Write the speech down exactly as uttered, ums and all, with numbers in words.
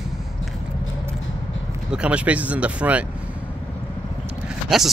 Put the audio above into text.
Look how much space is in the front. That's a